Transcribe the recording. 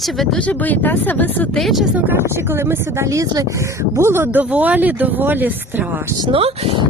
Чи ви дуже боїтеся висоти? Чесно кажучи, коли ми сюди лізли, було доволі-доволі страшно.